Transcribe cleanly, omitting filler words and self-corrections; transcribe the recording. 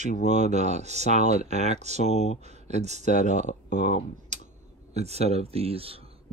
Run a solid axle instead of these.